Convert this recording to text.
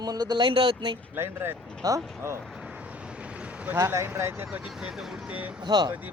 म्हणलं तर लाईन राहत नाही. लाईन राहत नाही. हा. हो, कधी लाईन राहते, कधी फेज उडते. कधी.